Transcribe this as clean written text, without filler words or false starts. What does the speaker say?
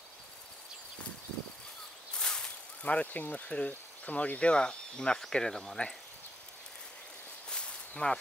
マルチングするつもりではいますけれどもね。まあ。